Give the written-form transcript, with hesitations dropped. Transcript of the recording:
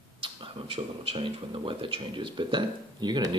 I'm sure that'll change when the weather changes, but that you're going to need.